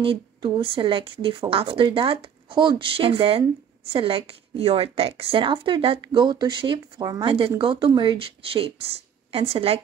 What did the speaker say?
Need to select the photo. After that, hold shift and then select your text. Then after that, go to shape format and then go to merge shapes and select